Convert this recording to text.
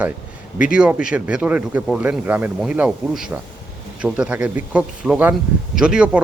BDO অফিসের ভেতরে ঢুকে পড়লেন গ্রামের মহিলা ও পুরুষরা। চলতে থাকে বিক্ষোভ, স্লোগান। যদিও।